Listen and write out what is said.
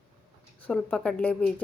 ಸ್ವಲ್ಪ ಕಡಲೆ ಬೀಜ.